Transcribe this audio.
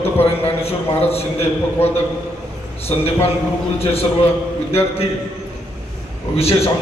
परायण ज्ञानेश्वर महाराज शिंदे, पकवादक संदीपान गुरुकुलचे सर्व विद्यार्थी, विशेष.